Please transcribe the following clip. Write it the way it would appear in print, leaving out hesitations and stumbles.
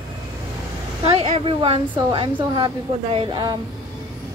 Hi everyone! So, I'm so happy po dahil